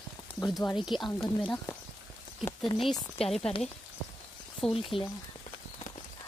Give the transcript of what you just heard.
गुरुद्वारे के आंगन में ना कितने प्यारे प्यारे फूल खिले हैं।